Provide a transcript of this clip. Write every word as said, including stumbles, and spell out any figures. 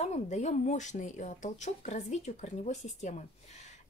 Самым даем мощный толчок к развитию корневой системы.